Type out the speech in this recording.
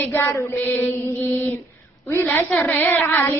Gaaru leeyihiin wiilasha reer Cali.